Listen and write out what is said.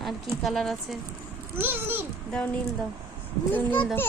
আর কি কালার আছে? নীল, নীল। দাও, নীল দাও, নীল দাও।